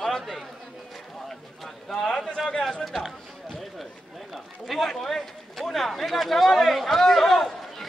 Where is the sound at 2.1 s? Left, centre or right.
Centre.